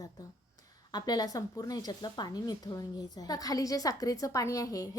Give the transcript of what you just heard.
जातं. आपल्याला संपूर्ण ह्याच्यातलं पाणी निथळून घ्यायचं आहे. आता खाली जे साखरेचं पाणी आहे.